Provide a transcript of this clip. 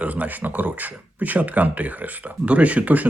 Значно коротше. Печатка Антихриста. До речі, точно.